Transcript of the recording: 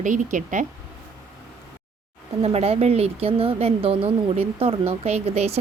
ഇരിക്കട്ടെ. അപ്പം നമ്മുടെ വെള്ളരിക്ക ഒന്ന് വെന്തോന്ന് ഒന്നും കൂടി ഒന്ന് തുറന്ന് നോക്കാം. ഏകദേശം.